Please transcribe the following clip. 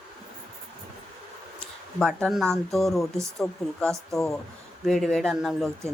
Butter నాన్తో, రోటీస్తో, పుల్కాస్తో వేడి వేడి అన్నంలోకి.